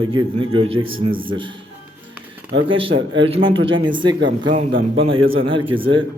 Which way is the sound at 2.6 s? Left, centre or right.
Right.